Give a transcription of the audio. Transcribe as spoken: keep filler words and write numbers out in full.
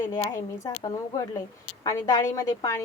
आहे. मी झाकण उघडलंय आणि डाळीमध्ये पाणी.